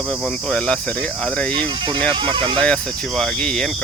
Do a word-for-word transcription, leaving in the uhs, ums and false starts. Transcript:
ಬಂತು, ಎಲ್ಲ ಸರಿ. ಆದರೆ ಈ ಪುಣ್ಯಾತ್ಮ ಕಂದಾಯ ಸಚಿವ ಆಗಿ ಏನು.